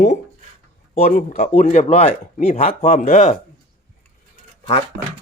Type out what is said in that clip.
ป่นก็อุ่นเรียบร้อย มีผักพร้อมเด้อ ผัก